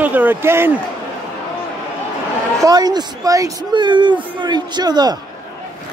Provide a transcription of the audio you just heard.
Other again. Find the space, move for each other.